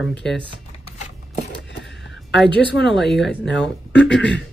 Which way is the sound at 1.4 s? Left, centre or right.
Left.